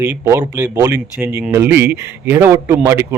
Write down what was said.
Power play bowling ಚೇಂಜಿಂಗ್ನಲ್ಲಿ ಎಡವಟ್ಟು ಮಾಡಿಕೊಂಡು.